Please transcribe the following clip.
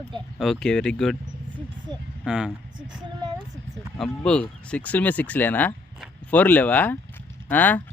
Okay, very good. 6. 6 మీద 6. అబ్బో, 6 మీద 6 లేనా? 4 లేవా? ఆ?